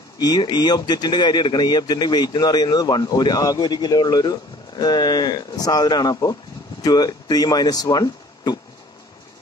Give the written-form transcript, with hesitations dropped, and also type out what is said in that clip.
ഈ ഒബ്ജക്റ്റിന്റെ കാര്യം എടുക്കണം. ഈ ഒബ്ജക്റ്റിന്റെ വെയിറ്റ് എന്ന് പറയുന്നത് 1, ആകെ 1 കിലോ ഉള്ളൊരു സാധനമാണ്. അപ്പോൾ 2 3 - 1 2.